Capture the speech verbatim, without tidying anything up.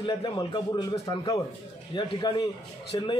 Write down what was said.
जिल्ह्यातल्या मलकापूर रेल्वे स्थानकावर या ठिकाणी चेन्नई.